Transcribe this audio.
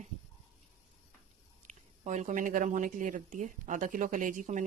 Oil को मैंने गर्म होने के लिए रख दिए। आधा किलो कलेजी को मैंने।